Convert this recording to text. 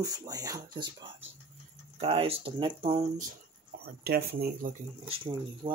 Fly out of this pot. Guys, the neck bones are definitely looking extremely well.